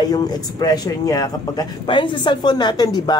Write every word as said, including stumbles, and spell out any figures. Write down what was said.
Yung expression niya kapag, parang sa cellphone natin, di ba?